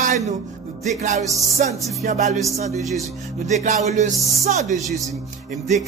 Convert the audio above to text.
Nou, nou deklare sanktifye anba le sang de Jésus. Nou deklare le sang de Jésus. E m deklare.